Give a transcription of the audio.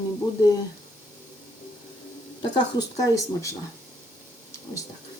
Буде така хрустка і смачна. Ось так.